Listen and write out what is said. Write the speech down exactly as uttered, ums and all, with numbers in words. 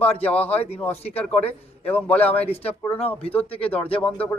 যাওয়া হয়, দিনু অস্বীকার করে এবং বলে আমায় ডিস্টার্ব করো না, ভিতর থেকে দরজা বন্ধ করে।